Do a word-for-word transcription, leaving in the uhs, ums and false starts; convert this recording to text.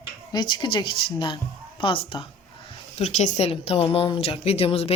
Ne çıkacak içinden? Pasta. Dur keselim. Tamam, olmayacak. Videomuz.